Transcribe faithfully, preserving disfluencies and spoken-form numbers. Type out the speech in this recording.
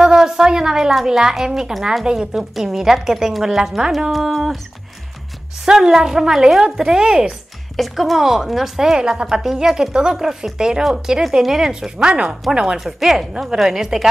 Todos, soy Anabel Ávila en mi canal de YouTube y mirad qué tengo en las manos. Son las Romaleo tres. Es como, no sé, la zapatilla que todo crossfitero quiere tener en sus manos. Bueno, o en sus pies, ¿no? Pero en este caso